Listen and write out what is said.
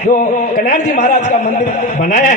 जो कल्याण जी महाराज का मंदिर बनाया।